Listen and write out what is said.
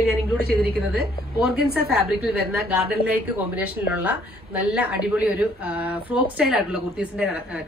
ഞാൻ ഇൻക്ലൂഡ് ചെയ്തിരിക്കുന്നത് ഓർഗൻസ ഫാബ്രിക്കിൽ വരുന്ന ഗാർഡൻ ലൈക്ക് കോമ്പിനേഷനിലുള്ള നല്ല അടിപൊളി ഒരു ഫ്രോക്ക് സ്റ്റൈൽ ആയിട്ടുള്ള കുർത്തീസിന്റെ.